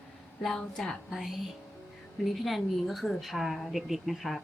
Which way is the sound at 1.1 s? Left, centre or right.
Centre.